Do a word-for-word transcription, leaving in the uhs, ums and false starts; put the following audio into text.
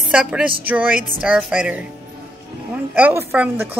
Separatist Droid Starfighter. One, oh, from the